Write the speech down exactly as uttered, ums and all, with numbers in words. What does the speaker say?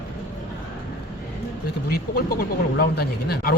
이렇게 물이 뽀글뽀글뽀글 올라온다는 얘기는.